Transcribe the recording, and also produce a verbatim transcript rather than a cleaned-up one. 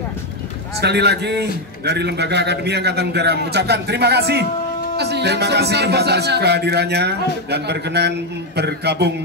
Sekali lagi dari Lembaga Akademi Angkatan Udara mengucapkan terima kasih. Terima kasih atas kehadirannya dan berkenan bergabung.